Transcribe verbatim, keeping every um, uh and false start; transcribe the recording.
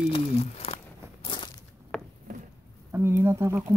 A menina tava com